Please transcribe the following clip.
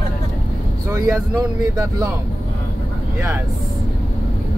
So he has known me that long. Yes.